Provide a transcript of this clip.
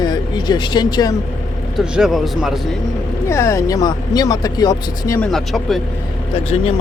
Idzie z cięciem, to drzewo zmarznie. Nie ma takiej opcji. Tniemy na czopy, także nie ma.